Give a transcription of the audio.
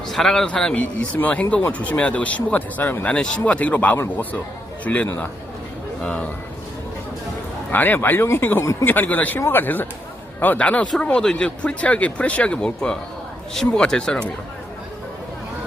사랑하는 사람이 있으면 행동을 조심해야 되고 신부가 될 사람이, 나는 신부가 되기로 마음을 먹었어. 줄리에 누나. 아니야, 말룡이가 웃는 게 아니고 나 신부가 돼서 나는 술을 먹어도 이제 프리티하게 fresh하게 먹을 거야. 신부가 될 사람이라.